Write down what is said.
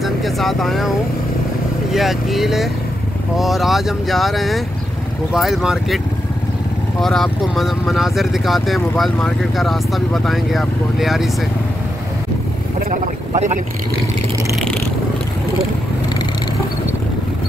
के साथ आया हूँ, ये अकील है और आज हम जा रहे हैं मोबाइल मार्केट और आपको मनाजिर दिखाते हैं, मोबाइल मार्केट का रास्ता भी बताएंगे आपको लियारी से।